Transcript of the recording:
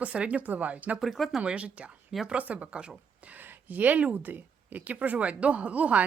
Безпосередньо впливають, наприклад, на моє життя. Я про себе кажу. Є люди, які проживають до Луганську.